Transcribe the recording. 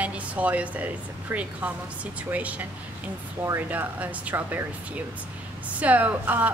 Sandy soils, that is a pretty common situation in Florida strawberry fields. So.